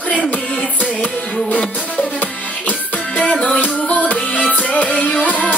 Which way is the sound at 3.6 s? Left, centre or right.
Left.